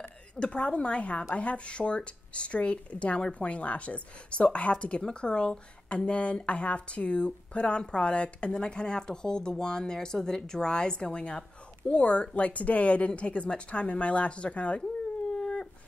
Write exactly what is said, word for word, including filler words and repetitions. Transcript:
The problem I have, I have short, straight, downward pointing lashes. So I have to give them a curl, and then I have to put on product, and then I kinda have to hold the wand there so that it dries going up. Or like today, I didn't take as much time and my lashes are kinda like, mm.